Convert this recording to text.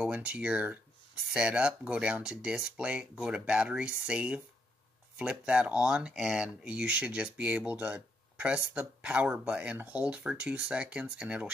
Go into your setup, go down to display, go to battery save, flip that on, and you should just be able to press the power button, hold for 2 seconds, and it'll